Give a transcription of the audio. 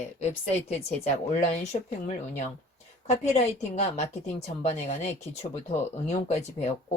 웹사이트 제작, 온라인 쇼핑몰 운영, 카피라이팅과 마케팅 전반에 관해 기초부터 응용까지 배웠고.